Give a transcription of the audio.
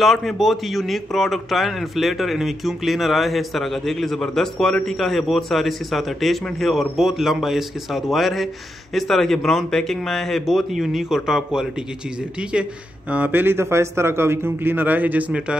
Lot में बहुत ही unique product tyre inflator and vacuum cleaner आया है। इस तरह का देख लीजिए, ज़बरदस्त क्वालिटी का है, बहुत सारे इसके साथ अटैचमेंट है और बहुत लंबा इसके साथ वायर है। इस तरह के ब्राउन पैकिंग में आया है, बहुत ही यूनिक और टॉप क्वालिटी की चीज़ है, ठीक है। पहली दफ़ा इस तरह का वैक्यूम क्लीनर आया है जिसमें टायर।